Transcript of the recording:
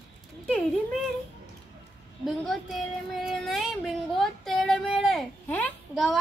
टेढ़े मेढ़े? बिंगो तेरे मेरे नहीं, बिंगो टेढ़े मेढ़े। हैं? गवा।